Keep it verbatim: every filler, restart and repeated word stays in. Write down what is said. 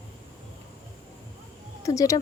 তো যেটা।